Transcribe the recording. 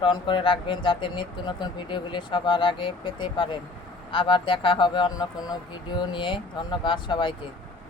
On করে রাখবেন, যাতে নিত্য নতুন ভিডিওগুলি সবার আগে পেতে পারেন। আবার দেখা হবে অন্য কোনো ভিডিও নিয়ে। ধন্যবাদ সবাইকে।